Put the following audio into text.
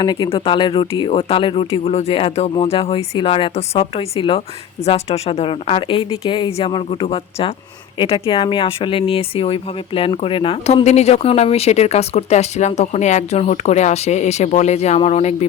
এখানে কিন্তু তালের রুটি ও তালের রুটিগুলো যে এত মজা হয়েছিল আর এত সফট হয়েছিল, জাস্ট অসাধারণ। আর এই দিকে এই যে আমার গুটু বাচ্চা, এটাকে আমি আসলে নিয়েছি ওইভাবে প্ল্যান করে না। প্রথম দিনই যখন আমি সেটের কাজ করতে আসছিলাম তখনই একজন হুট করে আসে, এসে বলে যে আমার অনেক